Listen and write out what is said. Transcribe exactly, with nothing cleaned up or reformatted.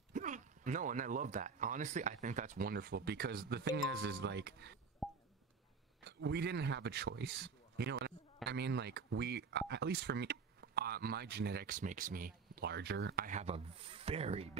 No, and I love that. Honestly, I think that's wonderful because the thing is, is like, we didn't have a choice. You know what I mean? Like, we, at least for me, uh, my genetics makes me larger. I have a very